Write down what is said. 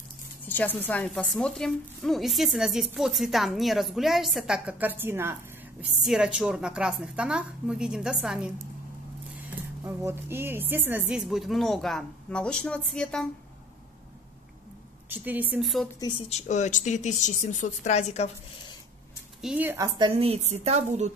Сейчас мы с вами посмотрим. Ну, естественно, здесь по цветам не разгуляешься, так как картина в серо-черно-красных тонах мы видим, да, с вами. Вот. И, естественно, здесь будет много молочного цвета. 4700 тысяч, 4700 стразиков. И остальные цвета будут.